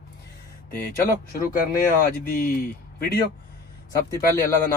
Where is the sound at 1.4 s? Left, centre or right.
Left.